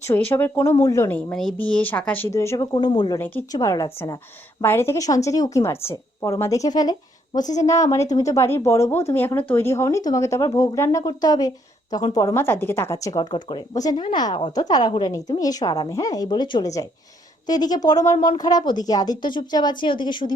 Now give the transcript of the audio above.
এসবের কোনো মূল্য নেই, মানে এই বিয়ে শাঁখা সিঁদুর এসবের কোনো মূল্য নেই, কিচ্ছু ভালো লাগছে না। বাইরে থেকে সঞ্চারী উকি মারছে, পরমা দেখে ফেলে, বলছে যে না মানে তুমি তো বাড়ির বড় বউ, তুমি এখনো তৈরি হওনি, তোমাকে তো আবার ভোগ রান্না করতে হবে। তখন পরমা তার দিকে তাকাচ্ছে গটগট করে, বলছে না না অত তাড়াহুড়া নেই, তুমি এসো আরামে, হ্যাঁ, এই বলে চলে যায়। তো এদিকে পরমার মন খারাপ, ওদিকে আদিত্য চুপচাপ আছে, ওদিকে সুদীপ।